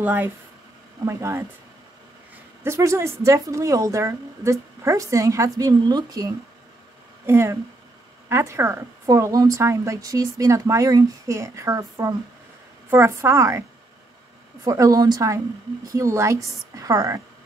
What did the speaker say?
Life. Oh my god. This person is definitely older. This person has been looking at her for a long time. Like, she's been admiring her from for afar for a long time. He likes her.